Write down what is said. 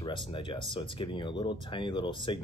Rest and digest. So it's giving you a little tiny little signal.